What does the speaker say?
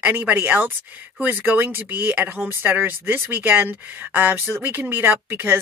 Anybody else who is going to be at Homesteaders this weekend, so that we can meet up, because